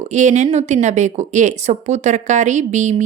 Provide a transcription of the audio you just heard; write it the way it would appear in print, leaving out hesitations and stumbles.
ಏನನ್ನು ತಿನ್ನಬೇಕು? ಎ ಸೊಪ್ಪು ತರಕಾರಿ, ಬಿ.